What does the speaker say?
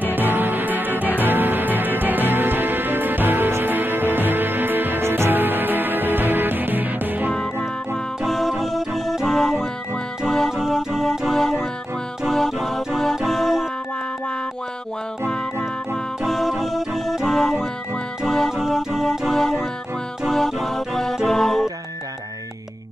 (no speech)